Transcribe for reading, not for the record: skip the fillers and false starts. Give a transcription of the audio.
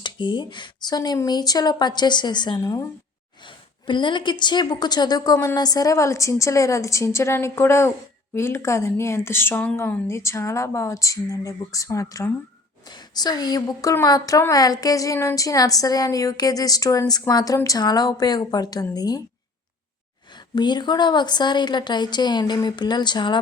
So నేను మీషోలో purchase చేశాను. పిల్లలకి ఇచ్చే బుక్ చదువుకోమన్నా సరే వాళ్ళు చించలేరు, అది చించడానికి కూడా వీలు కాదండి, ఎంత స్ట్రాంగ్గా ఉంది. చాలా బాగా వచ్చిందండి బుక్స్ మాత్రం. సో ఈ బుక్కులు మాత్రం ఎల్కేజీ నుంచి nursery and UKG స్టూడెంట్స్కి మాత్రం చాలా ఉపయోగపడుతుంది. మీరు కూడా ఒకసారి ఇట్లా ట్రై చేయండి, మీ పిల్లలు చాలా.